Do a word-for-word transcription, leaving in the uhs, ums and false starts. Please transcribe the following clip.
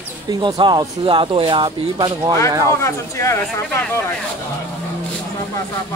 冰糕超好吃啊，对啊，比一般的蚵仔还好吃。来三百块来，三百三百。